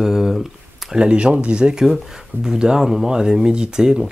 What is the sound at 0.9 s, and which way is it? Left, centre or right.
Speech, centre.